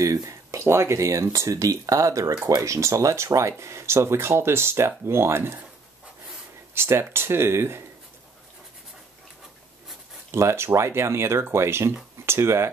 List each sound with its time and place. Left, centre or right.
0.0 s speech: right
6.7 s speech: right
10.3 s speech: right